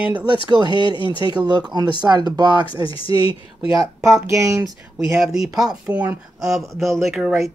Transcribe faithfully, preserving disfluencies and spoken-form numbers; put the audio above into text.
And let's go ahead and take a look on the side of the box. As you see, we got Pop Games. We have the pop form of the Licker right